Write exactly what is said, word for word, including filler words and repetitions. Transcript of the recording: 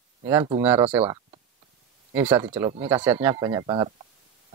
Ini kan bunga rosella. Ini bisa dicelup. Ini khasiatnya banyak banget.